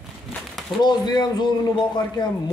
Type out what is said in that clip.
Xo'rozni ham zo'rini boqar ekan.